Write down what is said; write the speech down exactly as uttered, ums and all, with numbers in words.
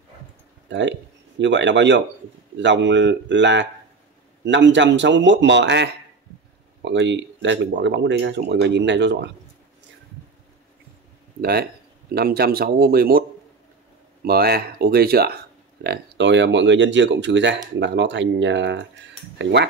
Đấy, như vậy là bao nhiêu? Dòng là năm trăm sáu mươi mốt em a. Mọi người đây mình bỏ cái bóng ở đây nha, cho mọi người nhìn này cho rõ. Đấy, năm trăm sáu mươi mốt em a, ok chưa ạ? Đấy, rồi mọi người nhân chia cộng trừ ra là nó thành thành watt.